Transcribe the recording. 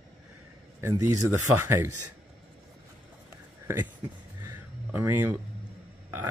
And these are the fives. I mean, I